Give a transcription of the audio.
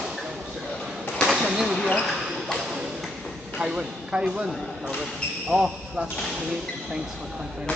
What's your name again? Kaiwen. Kaiwen. Kaiwen. Oh, last minute. Thanks for confirming.